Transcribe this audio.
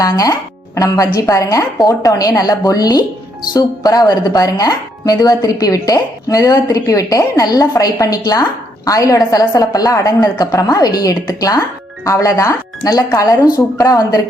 நம்ம பஜ்ஜி பாருங்க, போட்டோடனே நல்லா பொல்லி சூப்பரா வருது பாருங்க. மெதுவா திருப்பி விட்டு நல்லா ஃப்ரை பண்ணிக்கலாம். ஆயிலோட சலசலப்பெல்லாம் அடங்கினதுக்கு அப்புறமா வெளியே எடுத்துக்கலாம். அவ்வளவுதான். நல்ல கலரும் சூப்பரா வந்திருக்கு.